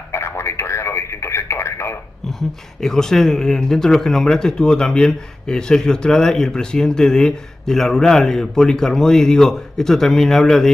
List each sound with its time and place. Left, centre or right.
0.1 s radio: left
2.8 s speech: centre